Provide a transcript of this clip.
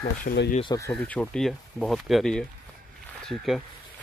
माशाल्लाह ये सरसों भी छोटी है, बहुत प्यारी है, ठीक है।